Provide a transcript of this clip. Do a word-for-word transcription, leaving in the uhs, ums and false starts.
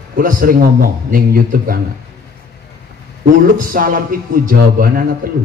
Kula sering ngomong ning YouTube kan. Uluk salam iku jawaban ana telu.